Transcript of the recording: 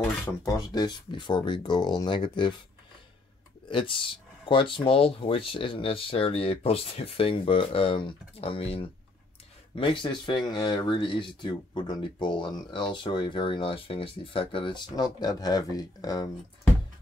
Some positives before we go all negative. It's quite small, which isn't necessarily a positive thing, but I mean, makes this thing really easy to put on the pole. And also a very nice thing is the fact that it's not that heavy.